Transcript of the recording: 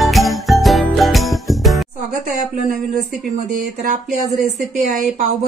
स्वागत आहे आपलं नवीन रेसिपीमध्ये. तर आपली आज रेसिपी आहे पावभाजी.